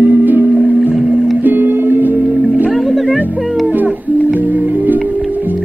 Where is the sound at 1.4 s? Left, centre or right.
Right.